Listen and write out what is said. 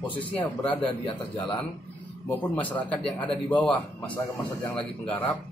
Posisinya berada di atas jalan maupun masyarakat yang ada di bawah, masyarakat-masyarakat yang lagi penggarap.